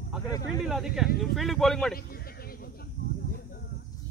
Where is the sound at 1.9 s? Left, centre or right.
Left.